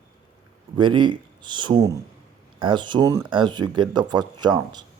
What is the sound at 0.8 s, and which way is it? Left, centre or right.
Speech, centre.